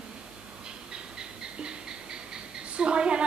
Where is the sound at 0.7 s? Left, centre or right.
Centre.